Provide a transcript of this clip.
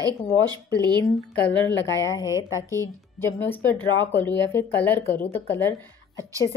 एक wash plane colour लगाया है ताकि जब मैं उस पर ड्रॉ करूँ या फिर कलर करूँ तो कलर अच्छे से।